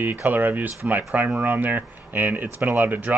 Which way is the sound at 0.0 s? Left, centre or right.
Right.